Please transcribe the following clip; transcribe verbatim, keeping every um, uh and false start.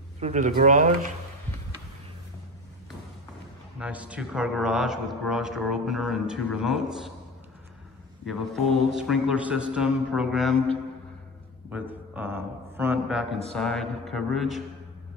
Through to the garage. Nice two-car garage with garage door opener and two remotes. You have a full sprinkler system programmed with uh, front, back, and side coverage.